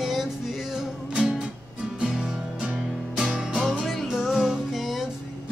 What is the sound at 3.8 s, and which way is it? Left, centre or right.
Music, centre.